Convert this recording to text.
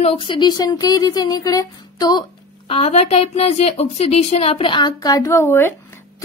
Oxidation કઈ રીતે નીકળે? તો આવા ટાઈપના જે ઓક્સિડેશન આપણે આંક કાઢવા હોય.